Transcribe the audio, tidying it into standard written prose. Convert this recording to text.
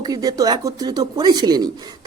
ফকিরদের তো একত্রিত করেছিলেনই।